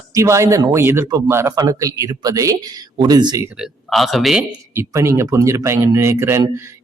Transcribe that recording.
சக்தி வாய்ந்த நோய் எதிர்ப்பு மரபணுக்கள் இருப்பதை உறுதி செய்கிறது. ஆகவே இப்ப நீங்க புரிஞ்சிருப்பாங்கன்னு நினைக்கிறேன்.